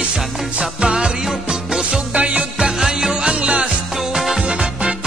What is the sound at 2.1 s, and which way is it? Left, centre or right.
Music, right.